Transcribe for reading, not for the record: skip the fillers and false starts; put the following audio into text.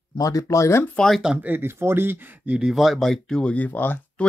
Multiply them, 5 times 8 is 40. You divide by 2 will give us